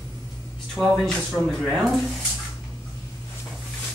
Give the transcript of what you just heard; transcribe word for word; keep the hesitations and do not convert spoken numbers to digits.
It's twelve inches from the ground.